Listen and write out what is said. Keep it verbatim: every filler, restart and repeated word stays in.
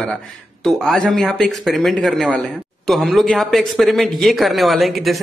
तो आज हम यहाँ पे एक्सपेरिमेंट करने वाले हैं। तो हम लोग यहाँ पे एक्सपेरिमेंट ये करने वाले हैं कि जैसे।